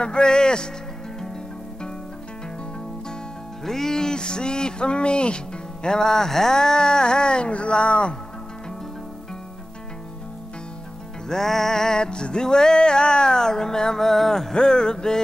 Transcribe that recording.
Breast. Please see for me, and my hair hangs long. That's the way I remember her best.